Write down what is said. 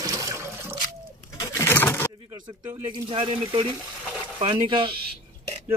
भी कर सकते हो, लेकिन झारे में थोड़ी पानी का जो।